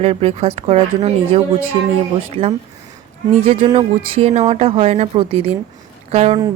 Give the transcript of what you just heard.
Breakfast করার জন্য নিজেও গুছিয়ে নিয়ে বসলাম। নিজের জন্য গুছিয়ে নেওয়াটা হয় না প্রতিদিন, কারণ।